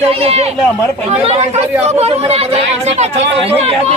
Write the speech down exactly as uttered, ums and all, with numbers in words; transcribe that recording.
એટલે અમારે પૈસા અમારે કશું ભરવું ના જોઈએ, અમને પચાસ અમે ક્યાંથી?